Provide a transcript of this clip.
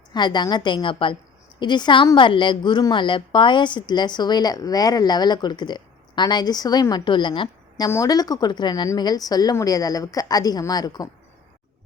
அதுதாங்க தேங்காய் பால். இது சாம்பாரில், குருமாவில், பாயாசத்தில் சுவையில் வேறு லெவலில் கொடுக்குது. ஆனால் இது சுவை மட்டும் இல்லைங்க, நம்ம உடலுக்கு கொடுக்குற நன்மைகள் சொல்ல முடியாத அளவுக்கு அதிகமாக இருக்கும்.